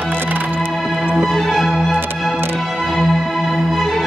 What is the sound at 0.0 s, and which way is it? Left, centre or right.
Music, right.